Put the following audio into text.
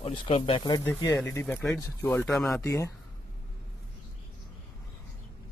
और इसका बैकलाइट देखिए, LED backlight जो अल्ट्रा में आती है।